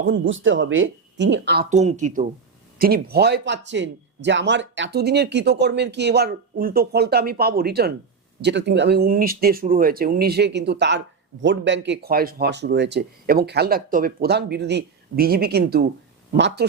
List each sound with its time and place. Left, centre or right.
0.0 s speech: right